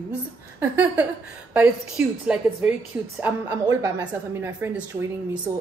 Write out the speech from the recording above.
But it's cute, like it's very cute. I'm all by myself. I mean, my friend is joining me, so.